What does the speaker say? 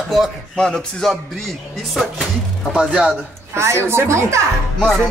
Coca. Mano, eu preciso abrir isso aqui, rapaziada. Ah, eu vou contar. Mano,